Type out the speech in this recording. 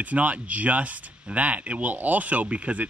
It's not just that. It will also, because it